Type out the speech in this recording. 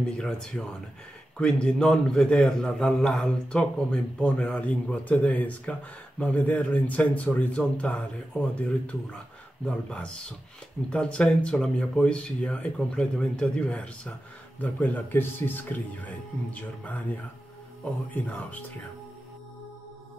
Migrazione. Quindi non vederla dall'alto, come impone la lingua tedesca, ma vederla in senso orizzontale o addirittura dal basso. In tal senso la mia poesia è completamente diversa da quella che si scrive in Germania o in Austria.